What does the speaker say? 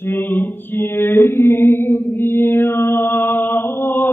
Την Κυρία.